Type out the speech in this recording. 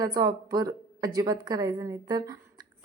वापर अजिबात करायचा नाही. तर.